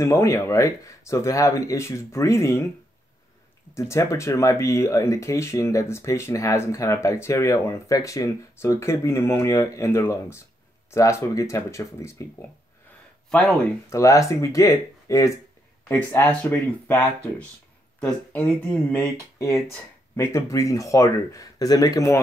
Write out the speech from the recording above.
Pneumonia, right? So if they're having issues breathing, the temperature might be an indication that this patient has some kind of bacteria or infection. So it could be pneumonia in their lungs. So that's where we get temperature for these people. Finally, the last thing we get is exacerbating factors. Does anything make the breathing harder? Does it make it more